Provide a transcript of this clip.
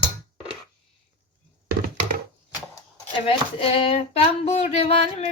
Evet, ben bu revanimi